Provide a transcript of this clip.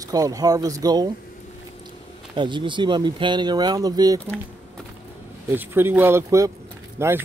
It's called Harvest Gold. As you can see by me panning around the vehicle, it's pretty well equipped. Nice.